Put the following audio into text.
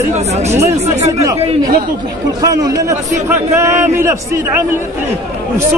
الله ينصر سيدنا، حنا في الحق والقانون، لنا الثقة كاملة في السيد عامل الإقليم.